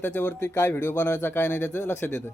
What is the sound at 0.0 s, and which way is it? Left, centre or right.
Speech, left.